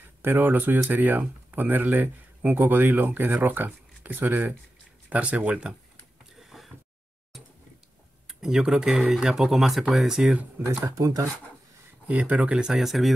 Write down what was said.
Pero lo suyo sería ponerle un cocodrilo que es de rosca, que suele darse vuelta. Yo creo que ya poco más se puede decir de estas puntas y espero que les haya servido.